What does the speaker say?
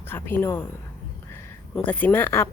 ค่ะพี่น้อง ผมก็สิมาอัป